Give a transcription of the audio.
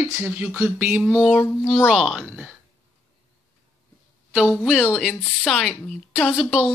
If you could be more wrong. The will inside me doesn't belong.